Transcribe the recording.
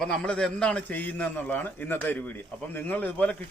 അപ്പം നമ്മളിത് എന്താണ് ചെയ്യുന്നതെന്നുള്ളതാണ് ഇന്നത്തെ ഒരു വീഡിയോ. അപ്പം നിങ്ങൾ ഇതുപോലെ